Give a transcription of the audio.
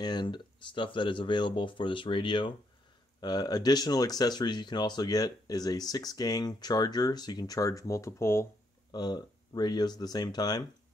And stuff that is available for this radio. Additional accessories you can also get is a 6-gang charger, so you can charge multiple radios at the same time.